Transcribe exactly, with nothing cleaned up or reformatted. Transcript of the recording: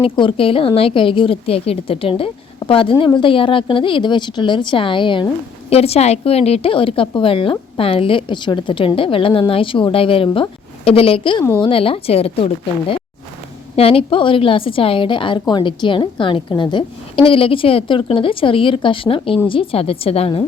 കൂർക്കയിൽ നന്നായി കഴുകി വൃത്തിയാക്കി എടുത്തിട്ടുണ്ട്. അപ്പോൾ ആദ്യം നമ്മൾ തയ്യാറാക്കുന്നത് ഇത് വെച്ചിട്ടുള്ളൊരു ചായയാണ്. ഈ ഒരു ചായക്ക് വേണ്ടിയിട്ട് ഒരു കപ്പ് വെള്ളം പാനിൽ വെച്ച് കൊടുത്തിട്ടുണ്ട്. വെള്ളം നന്നായി ചൂടായി വരുമ്പോൾ ഇതിലേക്ക് മൂന്നില ചേർത്ത് കൊടുക്കുന്നുണ്ട്. ഞാനിപ്പോൾ ഒരു ഗ്ലാസ് ചായയുടെ ആ ഒരു ക്വാണ്ടിറ്റിയാണ് കാണിക്കുന്നത്. ഇനി ഇതിലേക്ക് ചേർത്ത് കൊടുക്കുന്നത് ചെറിയൊരു കഷ്ണം ഇഞ്ചി ചതച്ചതാണ്.